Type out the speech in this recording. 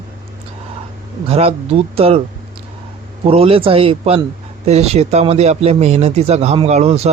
घरात दूध तर पुरवलेच आहे, पण त्याच्या शेतामध्ये आपल्या मेहनतीचा घाम गाळून.